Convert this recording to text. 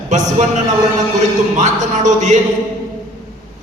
ಬಸವಣ್ಣನವರನ್ನ ಕುರಿತು ಮಾತನಾಡೋದು ಏನು?